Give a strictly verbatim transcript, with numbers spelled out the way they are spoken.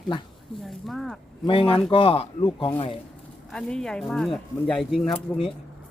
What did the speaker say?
นะ ใหญ่มาก ไม่งั้นก็ลูกของไอ้ อันนี้ใหญ่มาก เงือกมันใหญ่จริงนะครับลูกนี้